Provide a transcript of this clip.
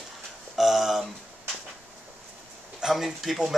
How many people